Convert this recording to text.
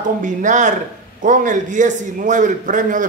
Combinar con el 19, el premio de